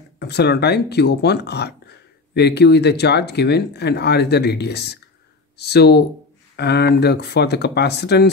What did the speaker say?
Epsilon time Q upon R, where Q is the charge given and R is the radius. So, and for the capacitance,